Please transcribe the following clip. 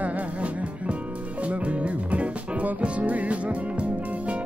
I love you for this reason.